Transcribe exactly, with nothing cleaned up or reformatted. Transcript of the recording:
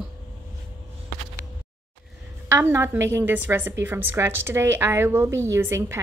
I'm not making this recipe from scratch today. I will be using